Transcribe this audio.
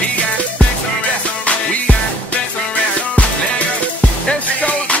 It's so.